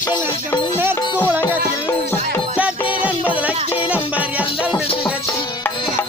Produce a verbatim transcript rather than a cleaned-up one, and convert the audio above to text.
மேற்கு உலகத்தில் கேட்டீர் என்பது லக்கி நம்பர் எந்த விஷயத்தில்.